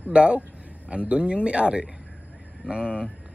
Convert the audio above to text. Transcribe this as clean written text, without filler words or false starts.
Daw, andun yung may-ari ng